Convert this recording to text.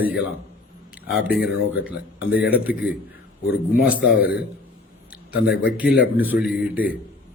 அப்படிங்கிற நோக்கத்தில் அந்த இடத்துக்கு ஒரு குமாஸ்தாவர் தன்னை வக்கீல் அப்படின்னு சொல்லிக்கிட்டு.